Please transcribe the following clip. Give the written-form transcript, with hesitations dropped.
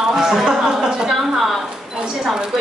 好，局长好，现场的贵。